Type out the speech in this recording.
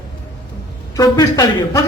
24 তারিখে।